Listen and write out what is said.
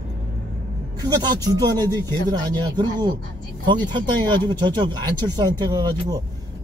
그거 다 주도한 애들이 걔들 아니야. 그리고 거기 탈당해가지고 저쪽 안철수한테 가가지고.